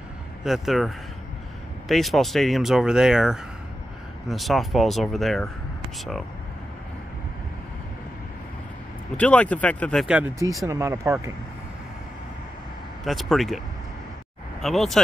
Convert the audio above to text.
that their baseball stadium's over there and the softball's over there. So I do like the fact that they've got a decent amount of parking. That's pretty good. I will tell